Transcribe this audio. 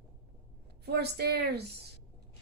4 stairs.